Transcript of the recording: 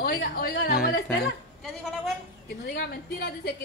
Oiga, oiga, la abuela Estela. ¿Qué dijo la abuela? Que no diga mentiras, dice que.